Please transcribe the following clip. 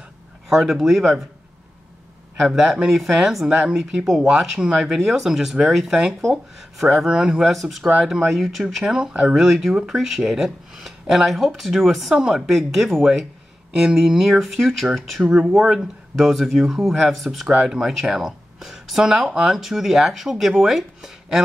Hard to believe I have that many fans and that many people watching my videos. I'm just very thankful for everyone who has subscribed to my YouTube channel. I really do appreciate it. And I hope to do a somewhat big giveaway in the near future to reward those of you who have subscribed to my channel. So now on to the actual giveaway. And